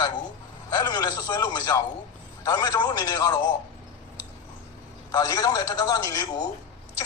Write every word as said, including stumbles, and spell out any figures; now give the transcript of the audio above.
နိုင်ဘူး။အဲ့လိုမျိုးလည်းဆွဆွဲလို့မရဘူး။ဒါပေမဲ့ကျွန်တော်တို့အနေနဲ့ကတော့ဒါရေကကြောင်းတဲ့အထက်တန်းစားညီလေးကို။